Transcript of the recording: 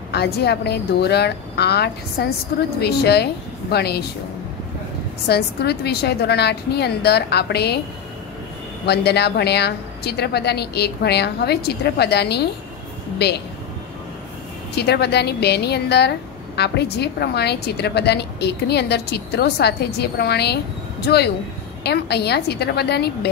આજે આપણે ધોરણ 8 સંસ્કૃત વિષય ભણીશું. સંસ્કૃત વિષય ધોરણ 8ની અંદર આપણે વંદના ભણ્યા, ચિત્રપદાની 1 ભણ્યા. હવે ચિત્રપદાની 2. ચિત્રપદાની 2ની અંદર આપણે જે પ્રમાણે ચિત્રપદાની 1ની અંદર ચિત્રો સાથે જે પ્રમાણે જોયું, એમ અહીંયા ચિત્રપદાની 2.